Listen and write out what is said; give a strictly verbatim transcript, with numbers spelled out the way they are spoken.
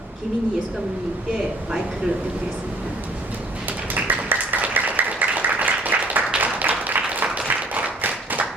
김인희 예술감독님께 마이크를 넘겨드리겠습니다.